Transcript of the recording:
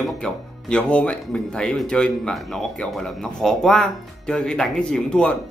Mà kiểu nhiều hôm ấy mình thấy mình chơi mà nó kiểu gọi là nó khó quá, chơi cái đánh cái gì cũng thua.